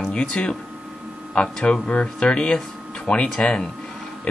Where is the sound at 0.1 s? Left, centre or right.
Left.